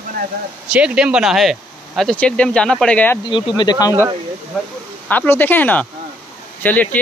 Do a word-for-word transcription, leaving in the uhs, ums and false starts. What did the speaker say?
Check dam बना है। अरे तो चेक डैम जाना पड़ेगा यार, यूट्यूब में दिखाऊंगा। आप लोग देखे हैं ना? चलिए।